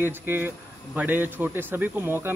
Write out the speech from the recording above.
As के बड़े छोटे सभी को मौका।